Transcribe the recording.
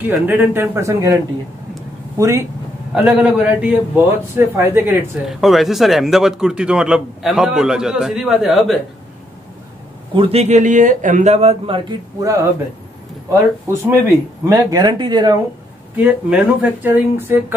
की 110% गारंटी है। पूरी अलग अलग वैरायटी है, बहुत से फायदे के रेट से है। और वैसे सर अहमदाबाद कुर्ती तो मतलब हब बोला जाता है। सीधी बात है, हब है कुर्ती के लिए अहमदाबाद मार्केट पूरा हब है। और उसमें भी मैं गारंटी दे रहा हूँ कि मैन्युफैक्चरिंग से।